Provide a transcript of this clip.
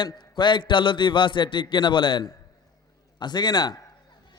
কয়েকটা লতিফ আছে, ঠিক কিনা বলেন? আছে কিনা?